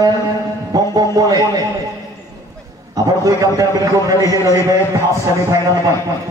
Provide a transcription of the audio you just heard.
Bomb bomb ବୋଲେ। ଆପଣ ଦୁଇ କ୍ୟାପ୍ଟେନ ବିଲକୁଲ ରେଡି ହେଇ ରହିବେ ଫାର୍ଷ୍ଟ ସେମିଫାଇନାଲ ପାଇଁ।